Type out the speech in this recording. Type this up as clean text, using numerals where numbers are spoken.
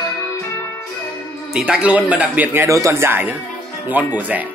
Tí tách luôn mà đặc biệt nghe đôi toàn giải nữa, ngon bổ rẻ.